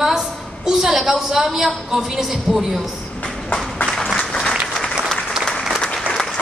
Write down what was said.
Más usan la causa AMIA con fines espurios.